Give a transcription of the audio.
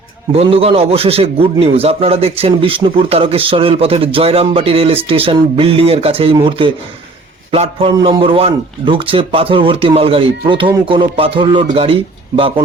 বন্ধুগণ, অবশেষে good news. আপনারা দেখছেন বিষ্ণুপুর তারকেশ্বর রেলপথের জয়রামবাটি rail station building এর কাছে এই মুহূর্তে প্ল্যাটফর্ম নম্বর 1 ঢুকছে পাথর ভর্তি মালগাড়ি। প্রথম কোনো পাথর লোড গাড়ি বা কোনো